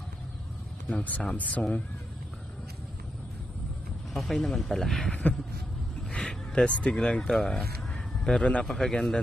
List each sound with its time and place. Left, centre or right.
0.8 s speech: left
4.1 s a man's voice: centre; by 8.6 s left
8.6 s a man's voice: centre